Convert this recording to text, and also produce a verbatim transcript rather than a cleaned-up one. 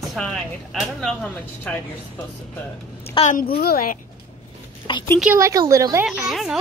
Tide. I don't know how much Tide you're supposed to put. Um, Google it. I think you like a little bit. I don't know.